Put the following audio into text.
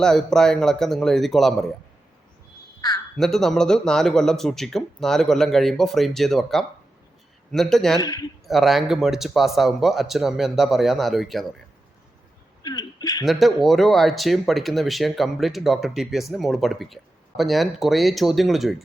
അഭിപ്രായങ്ങളൊക്കെ നിങ്ങൾ എഴുതിക്കൊള്ളാൻ പറയാം. എന്നിട്ട് നമ്മളത് 4 കൊല്ലം സൂക്ഷിക്കും. 4 കൊല്ലം കഴിയുമ്പോൾ ഫ്രെയിം ചെയ്ത് വെക്കാം. എന്നിട്ട് ഞാൻ റാങ്ക് മേടിച്ച് പാസ്സാകുമ്പോൾ അച്ഛനും അമ്മയും എന്താ പറയാന്ന് ആലോചിക്കാന്ന് പറയാം. എന്നിട്ട് ഓരോ ആഴ്ചയും പഠിക്കുന്ന വിഷയം കംപ്ലീറ്റ് ഡോക്ടർ TPSന് മോള് പഠിപ്പിക്കുക. അപ്പം ഞാൻ കുറേ ചോദ്യങ്ങൾ ചോദിക്കും.